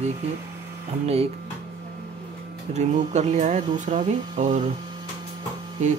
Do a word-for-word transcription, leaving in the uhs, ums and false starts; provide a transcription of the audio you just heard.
देखिए हमने एक रिमूव कर लिया है, दूसरा भी, और एक।